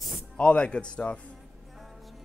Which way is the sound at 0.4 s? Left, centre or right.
Left.